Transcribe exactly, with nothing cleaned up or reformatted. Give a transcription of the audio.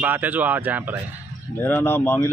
बात है जो आज यहाँ पर आए। मेरा नाम मांगीलाल।